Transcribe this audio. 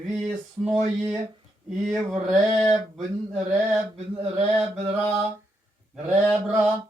Вісної і в ребра.